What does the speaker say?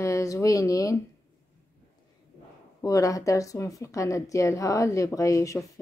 زوينين، وراه دارتهم في القناة ديالها، اللي بغى يشوف.